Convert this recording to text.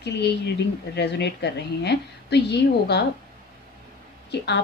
के लिए reading resonate कर रहे हैं तो ये होगा कि आप।